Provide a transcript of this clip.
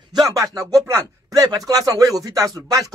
You and Bash now go plan, play a particular song where you go fit dance to. Bash.